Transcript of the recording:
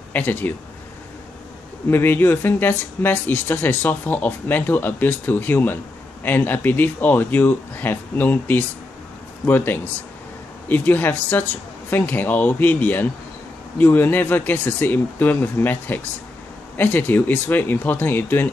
Attitude. Maybe you will think that maths is just a short form of mental abuse to human, and I believe all you have known these wordings. If you have such thinking or opinion, you will never get succeed in doing mathematics. Attitude is very important in doing.